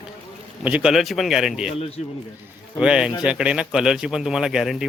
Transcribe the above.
म्हणजे कलरची पण गॅरंटी आहे. कलरची पण गॅरंटी. बघा, यांच्याकडे ना कलरची पण तुम्हाला गॅरंटी.